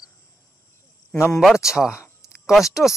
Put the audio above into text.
Number 6, कष्टों।